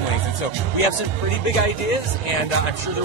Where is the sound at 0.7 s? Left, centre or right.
Left.